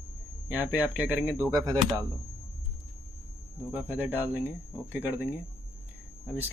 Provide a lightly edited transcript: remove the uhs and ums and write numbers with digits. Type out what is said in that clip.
यहाँ पे आप क्या करेंगे, 2 का फेदर डाल दो, 2 का फेदर डाल देंगे, ओके कर देंगे। अब इसके।